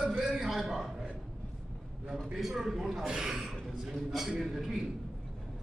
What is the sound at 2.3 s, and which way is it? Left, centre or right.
A man's voice, centre.